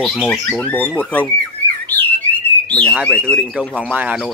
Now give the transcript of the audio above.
114410. Mình ở 274 Định Công, Hoàng Mai, Hà Nội.